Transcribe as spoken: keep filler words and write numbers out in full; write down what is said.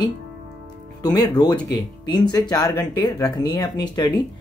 तुम्हें रोज के तीन से चार घंटे रखनी है अपनी स्टडी।